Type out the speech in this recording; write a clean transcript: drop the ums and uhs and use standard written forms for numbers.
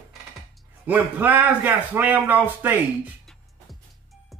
When Plies got slammed off stage,